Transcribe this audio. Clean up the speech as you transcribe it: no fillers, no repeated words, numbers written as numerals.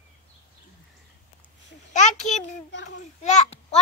That keeps that.